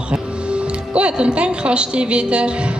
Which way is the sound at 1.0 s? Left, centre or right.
Right.